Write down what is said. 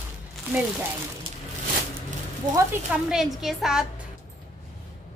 मिल जाएंगे बहुत ही कम रेंज के साथ।